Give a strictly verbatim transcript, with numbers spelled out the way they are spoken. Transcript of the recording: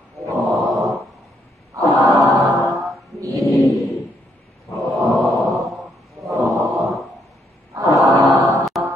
阿弥陀佛。